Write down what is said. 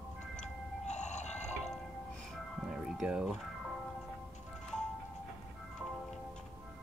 There we go.